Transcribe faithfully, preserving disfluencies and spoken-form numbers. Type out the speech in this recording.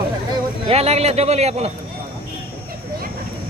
या लागल्या डबल या पुन्हा.